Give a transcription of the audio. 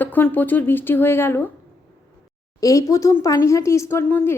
তখন প্রচুর বৃষ্টি হয়ে গেল। এই প্রথম পানিহাটি ইস্কন মন্দিরে।